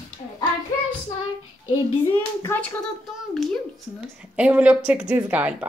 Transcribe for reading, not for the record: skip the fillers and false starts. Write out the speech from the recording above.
Evet, arkadaşlar bizim kaç kat attığımı biliyor musunuz? Ev vlog çekeceğiz galiba.